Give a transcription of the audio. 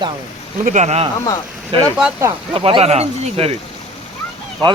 விழுந்துட்டானா? ஆமா. சரி. பார்த்தான். பார்த்தானா? சரி.